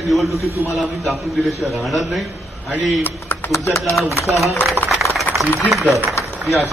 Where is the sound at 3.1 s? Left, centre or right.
Left.